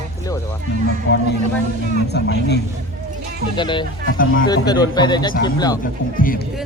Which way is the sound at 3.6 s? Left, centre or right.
Centre.